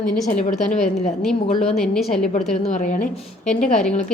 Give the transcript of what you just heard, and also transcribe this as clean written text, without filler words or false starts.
നിന്നെ ശല്യപ്പെടുത്താനും വരുന്നില്ല. നീ മുകളിൽ വന്ന് എന്നെ ശല്യപ്പെടുത്തരുതെന്ന് പറയുകയാണ്. എന്റെ കാര്യങ്ങളൊക്കെ.